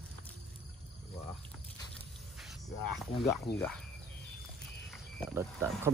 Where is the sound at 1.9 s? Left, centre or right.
Centre.